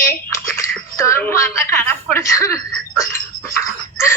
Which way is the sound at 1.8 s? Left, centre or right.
Centre.